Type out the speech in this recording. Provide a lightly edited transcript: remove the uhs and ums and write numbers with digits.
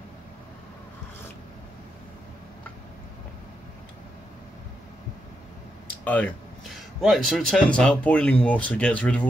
Oh. Right, so it turns out boiling water gets rid of all